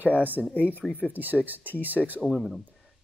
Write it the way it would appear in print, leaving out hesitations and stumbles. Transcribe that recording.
Cast in A356 T6 aluminum.